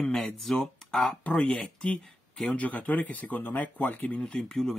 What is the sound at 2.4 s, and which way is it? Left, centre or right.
Speech, left.